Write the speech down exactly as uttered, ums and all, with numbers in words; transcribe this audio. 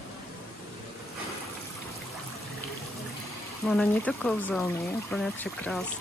No není to kouzelný, úplně překrásný.